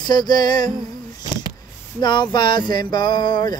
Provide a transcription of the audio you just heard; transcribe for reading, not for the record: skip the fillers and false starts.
A Deus, não vás embora.